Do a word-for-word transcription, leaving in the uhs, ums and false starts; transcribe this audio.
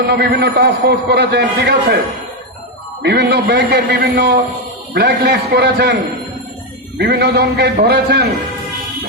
বিভিন্ন task force করেছেন, ঠিক আছে, বিভিন্ন ব্যাংকের বিভিন্ন ব্ল্যাক লিস্ট করেছেন, বিভিন্ন জনকে ধরেছেন।